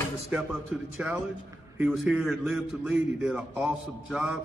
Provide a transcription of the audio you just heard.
To step up to the challenge. He was here at Live to Lead. He did an awesome job.